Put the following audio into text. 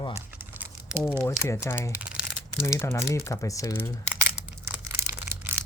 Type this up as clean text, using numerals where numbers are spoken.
อ่ะ โอ้เสียใจ นึกตอนนั้นรีบกลับไปซื้อ